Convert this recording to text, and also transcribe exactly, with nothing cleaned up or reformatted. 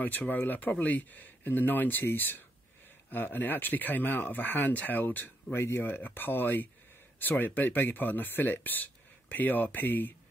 Motorola, probably in the nineties, uh, and it actually came out of a handheld radio, a Pi, sorry, beg your pardon, a Philips P R P.